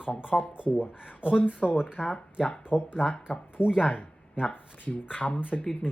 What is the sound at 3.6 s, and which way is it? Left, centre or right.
Speech, left.